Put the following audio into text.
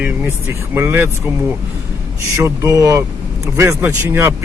В місті Хмельницькому щодо визначення.